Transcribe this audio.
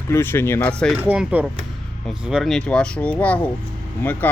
Включені на цей контур. Зверніть вашу увагу, вмикаємо.